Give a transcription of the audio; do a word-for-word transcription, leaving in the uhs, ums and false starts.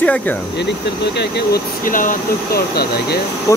Aka. Elektr toki, aka, o'ttiz kilovat tok tortadi, aka.